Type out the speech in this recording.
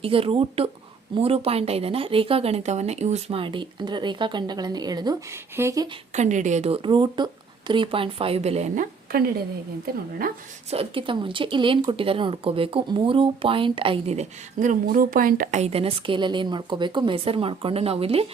ಈಗ √3.5ನ್ನು ರೇಖಾಗಣಿತವನ್ನು ಯೂಸ್ ಮಾಡಿ, ಅಂದರೆ ರೇಖಾಖಂಡಗಳನ್ನು ಎಳೆದು ಹೇಗೆ ಕಂಡುಹಿಡಿಯೋದು, √3.5 ಬೆಲೆಯನ್ನು ಕಂಡುಹಿಡಿಯೋದು ಹೇಗೆ ಅಂತ ನೋಡೋಣ. ಸೊ ಅದಕ್ಕಿಂತ ಮುಂಚೆ ಇಲ್ಲಿ ಏನು ಕೊಟ್ಟಿದ್ದಾರೆ ನೋಡ್ಕೋಬೇಕು. 3.5 ಇದೆ ಅಂದರೆ 3.5ನ್ನು ಸ್ಕೇಲಲ್ಲಿ ಏನು ಮಾಡ್ಕೋಬೇಕು, ಮೆಸರ್ ಮಾಡಿಕೊಂಡು ನಾವು ಇಲ್ಲಿ.